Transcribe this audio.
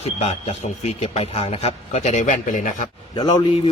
บาทจัดส่งฟรีเก็บปลายทางนะครับ ก็จะได้แว่นไปเลยนะครับ เดี๋ยวเรารีวิว